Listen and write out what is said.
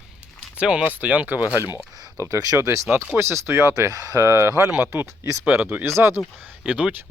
Це у нас стоянкове гальмо. Тобто, якщо десь на откосі стояти, гальма тут і спереду, і ззаду йдуть.